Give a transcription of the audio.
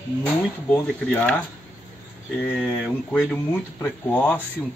Muito bom de criar. É um coelho muito precoce, um